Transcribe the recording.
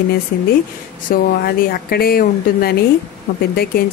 తినేసింది. సో అది అక్కడే ఉంటుందని మా పెద్దకి ఏం